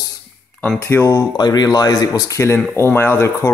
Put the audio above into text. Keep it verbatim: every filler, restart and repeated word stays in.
until I realized it was killing all my other corals.